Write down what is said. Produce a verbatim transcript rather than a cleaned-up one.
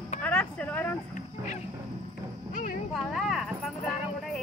आराम से चलो, आराम से।